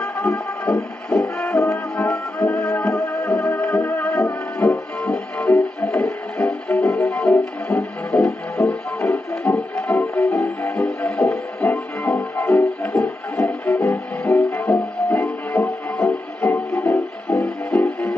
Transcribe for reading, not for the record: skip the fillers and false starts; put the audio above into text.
(no speech)